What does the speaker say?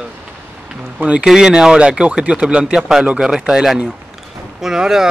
Bueno, ¿y qué viene ahora? ¿Qué objetivos te planteás para lo que resta del año? Bueno, ahora.